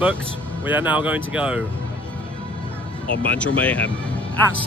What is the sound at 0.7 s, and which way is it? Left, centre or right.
Speech, centre.